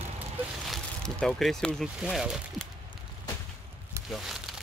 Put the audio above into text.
Então cresceu junto com ela. Aqui, ó.